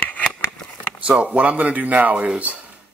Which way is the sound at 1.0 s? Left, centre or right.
Right.